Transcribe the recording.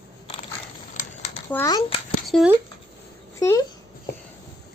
1, 2, 3.